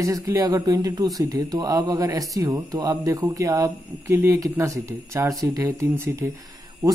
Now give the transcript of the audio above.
के लिए अगर 22 सीट है तो आप अगर SC हो तो आप देखो कि आपके लिए कितना सीट है, 4 सीट है, 3 सीट है। उस।